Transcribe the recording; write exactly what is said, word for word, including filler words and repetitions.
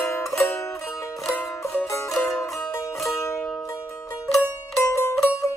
(no speech)